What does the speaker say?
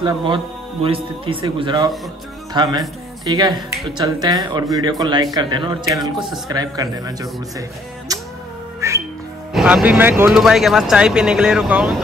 बहुत बुरी स्थिति से गुजरा था मैं, ठीक है। तो चलते हैं और वीडियो को लाइक कर देना और चैनल को सब्सक्राइब कर देना ज़रूर से। अभी मैं गोलू भाई के पास चाय पीने के लिए रुका हूँ।